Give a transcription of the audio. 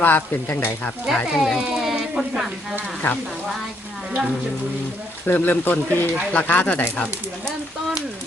ว่าเป็นจังไดครับ แล้วแต่ ขายจังได คนสั่งค่ะ ครับ สั่งได้ค่ะ เริ่มต้นที่ราคาเท่าไหร่ครับ เริ่มต้น